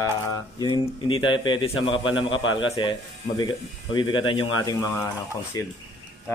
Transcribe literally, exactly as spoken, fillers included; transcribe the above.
Uh, yung hindi tayo pwede sa makapal na makapal kasi mabig- mabibigatan yung ating mga ano, concealed.